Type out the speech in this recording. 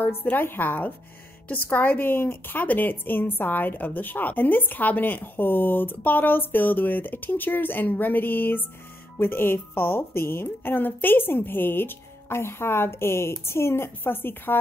That I have describing cabinets inside of the shop. And this cabinet holds bottles filled with tinctures and remedies with a fall theme. And on the facing page, I have a tin fussy cut.